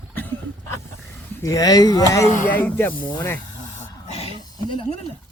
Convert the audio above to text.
ഏയ് ഏയ് ഏയ്, ഇന്റെ മോനെ. അങ്ങനല്ല.